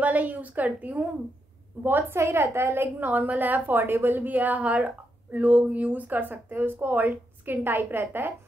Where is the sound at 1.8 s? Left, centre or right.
Right.